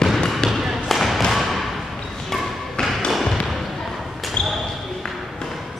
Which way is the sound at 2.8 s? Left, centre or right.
Centre.